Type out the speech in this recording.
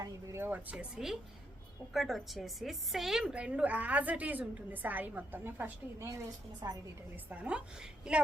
ఈ వీడియో వచ్చేసి ఒకటి వచ్చేసి సేమ్ రెండు as it is ఉంటుంది శారీ మొత్తం. నేను ఫస్ట్ నేను వేసుకున్న శారీ డీటెయిల్ ఇస్తాను. ఇలా.